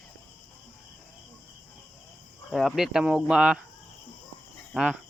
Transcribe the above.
Kaya update na mo ugma ah. Ha.